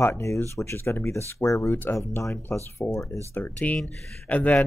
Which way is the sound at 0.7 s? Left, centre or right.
Left.